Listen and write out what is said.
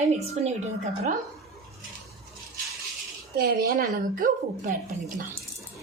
Mix பண்ணி விட்டதுக்கப்புறம் தேவையான அளவுக்கு உப்பு ஆட் பண்ணிக்கலாம்.